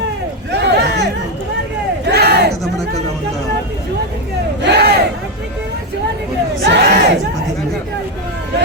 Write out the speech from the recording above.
ದಮನಕದ ಒಂದು ಸಕ್ಸಸ್ ಬಂದಿದ್ದೀವಿ.